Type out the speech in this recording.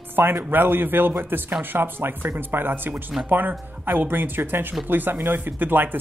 find it readily available at discount shops like FragranceBuy.ca, which is my partner, I will bring it to your attention. But please let me know if you did like this